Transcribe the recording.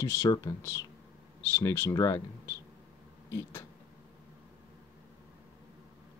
Do serpents, snakes and dragons eat?